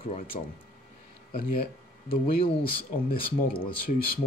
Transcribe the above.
Rides on, and yet the wheels on this model are too small.